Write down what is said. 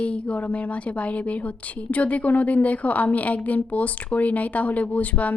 এই গরমের মাঝে বাইরে বের হচ্ছি। যদি কোনোদিন দেখো আমি একদিন পোস্ট করি নাই, তাহলে বুঝবা।